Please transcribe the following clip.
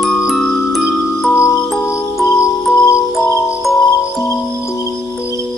(no speech)